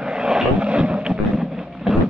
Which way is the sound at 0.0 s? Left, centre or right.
Centre.